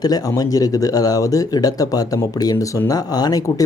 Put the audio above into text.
அமைஞ்சிருக்குது. அதாவது இடத்தை பார்த்தோம் அப்படின்னு சொன்னால் ஆனைக்குட்டி.